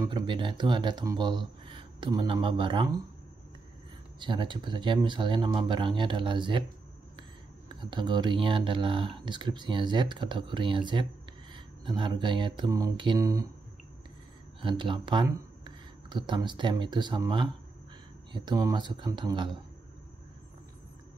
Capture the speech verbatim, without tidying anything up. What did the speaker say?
Berbeda itu ada tombol untuk menambah barang. Secara cepat saja, misalnya nama barangnya adalah Z, kategorinya adalah deskripsinya Z, kategorinya Z, dan harganya itu mungkin delapan. Untuk timestamp itu sama, yaitu memasukkan tanggal.